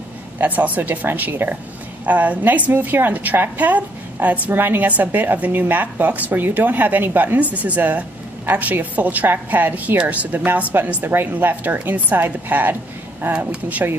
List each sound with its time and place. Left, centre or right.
0.4 s a woman's voice: right